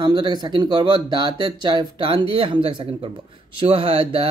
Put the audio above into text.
হামজাটাকে সাকিন করব, দাঁতের চার টান দিয়ে হামজাকে সাকিন করব। শুহাদা।